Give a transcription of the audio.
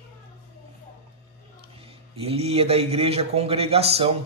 Ele é da igreja Congregação.